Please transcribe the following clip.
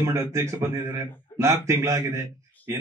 ಮಂಡಳಿ ಅಧ್ಯಕ್ಷರು ಬಂದಿದ್ದಾರೆ, 4 ತಿಂಗಳಾಗಿದೆ.